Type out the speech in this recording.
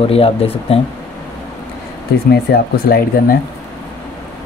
हो रही है, आप देख सकते हैं। तो इसमें से आपको स्लाइड करना है।